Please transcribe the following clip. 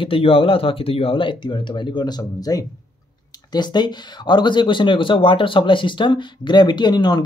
कि त यो आउला अथवा कि त यो आउला, यतिबाट तपाईँले गर्न सक्नुहुन्छ है। त्यस्तै अर्को चाहिँ क्वेसन रहेको छ water supply system gravity अनि नन।